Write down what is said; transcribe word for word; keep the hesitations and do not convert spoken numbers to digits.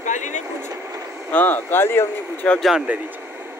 काली नहीं पूछे। हाँ काली हम नहीं पूछे, अब जान डरी।